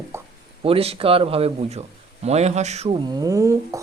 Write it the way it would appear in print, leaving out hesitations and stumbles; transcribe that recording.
পরিষ্কারভাবে বুঝো, ময় হস্যু মুখ।